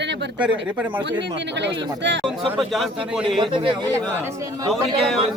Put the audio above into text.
Repair. ಮುಂದಿನ ದಿನಗಳಲ್ಲಿ ಇಂಥ ಒಂದ್ ಸ್ವಲ್ಪ ಜಾಸ್ತಿ ಕೊಡಿ ಅವರಿಗೆ.